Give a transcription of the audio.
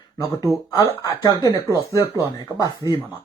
နီၢ်ကတိၤ အကၢ်ကတၢၢ်န့ၣ် ကျိာ်သၢကျိာ်န့ၣ် ကဘၣ်သ့မးနီၤ.